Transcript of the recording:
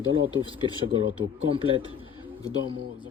Do lotów, z pierwszego lotu komplet w domu.